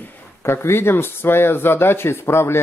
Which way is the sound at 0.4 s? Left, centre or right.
Left.